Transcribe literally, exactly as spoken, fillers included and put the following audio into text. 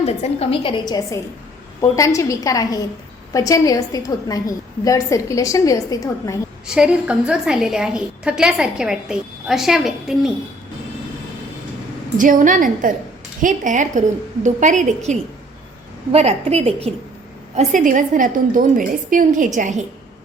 वजन कमी करायचे असेल, पोटांचे विकार आहेत, पचन व्यवस्थित होत नाही, ब्लड सर्क्युलेशन व्यवस्थित होत नाही, शरीर कमजोर झालेले आहे, थकल्यासारखे वाटते, अशा व्यक्तींनी जेवणानंतर हे तयार करून दुपारी देखील व रात्री देखील असे दिवसभरातून दोन वेळेस पिऊन घ्यायचे आहे.